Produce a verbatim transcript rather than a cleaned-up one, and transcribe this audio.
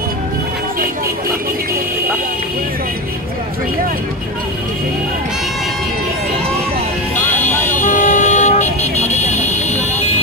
Génial.